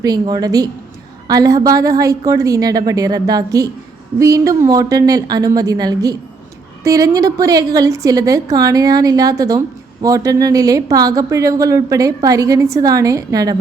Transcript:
Supreme കോടതി. അലഹബാദ് ഹൈക്കോടതി നടപടി റദ്ദാക്കി. വീണ്ടും വോട്ടെണ്ണൽ അനുമതി നൽകി. തിരഞ്ഞെടുപ്പ് രേഖകളിൽ ചിലത് കാണാനില്ലാത്തതും വോട്ടെണ്ണലിലെ പാകപ്പിഴവുകൾ ഉൾപ്പെടെ പരിഗണിച്ചതാണ് നടപടി.